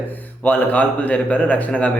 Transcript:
వాళ్ళు కాల్పులు జరిపారు. రక్షణగా.